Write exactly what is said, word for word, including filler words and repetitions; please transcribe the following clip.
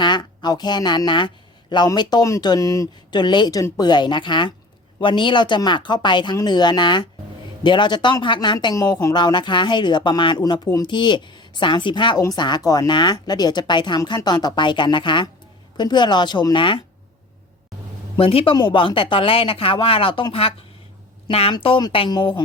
เอาแค่นั้นนะ เราไม่ต้มจนจนเละจนเปื่อยนะคะ วันนี้เราจะหมักเข้าไปทั้งเนื้อนะ เดี๋ยวเราจะต้องพักน้ำแตงโมของเรานะคะ ให้เหลือประมาณอุณหภูมิที่ สามสิบห้า องศาก่อนนะ แล้วเดี๋ยวจะไปทำขั้นตอนต่อไปกันนะคะ เพื่อนๆรอชมนะ เหมือนที่ป้าหมูบอกตั้งแต่ตอนแรกนะคะ ว่าเราต้องพักน้ำต้มแตงโมของ